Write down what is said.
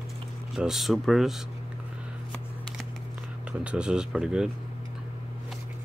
The supers. Twin Twisters is pretty good.